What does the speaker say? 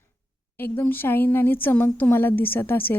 एकदम शाईन आणि चमक तुम्हाला दिसत असेल.